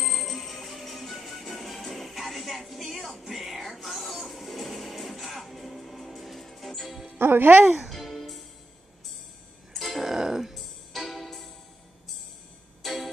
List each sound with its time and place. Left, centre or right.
0.0 s music: centre
7.2 s speech: right
7.6 s music: centre
9.8 s a sound: centre
10.0 s music: centre
10.5 s music: centre
12.8 s music: centre